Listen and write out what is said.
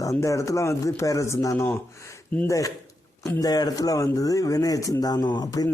அந்த இடத்துல வந்து பேரச்சந்தானம், இந்த இடத்துல வந்தது வினையச்சந்தானம் அப்படின்னு.